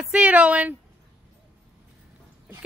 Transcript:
See it, Owen.